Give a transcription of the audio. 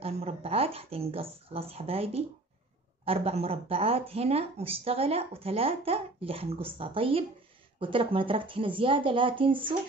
المربعات حتنقص. خلاص حبايبي، 4 مربعات هنا مشتغلة و3 اللي حنقصها. طيب قلت لكم أنا تركت هنا زيادة، لا تنسوا.